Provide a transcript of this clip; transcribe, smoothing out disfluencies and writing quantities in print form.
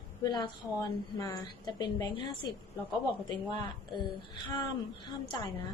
เวลาทอนมาจะเป็นแบงค์50เราก็บอกกับตัวเองว่าเออห้ามจ่ายนะ